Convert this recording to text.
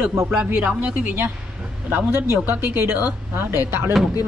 Được Mộc Lam Huy đóng nhé quý vị nhé. Đóng rất nhiều các cái cây đỡ đó, để tạo lên một cái.